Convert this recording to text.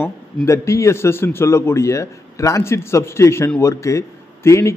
இந்த டிஎஸ்எஸ்ன்னு சொல்லக்கூடிய transit substation work Theni.